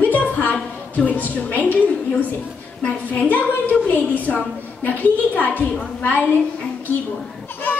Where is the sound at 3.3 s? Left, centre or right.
Left.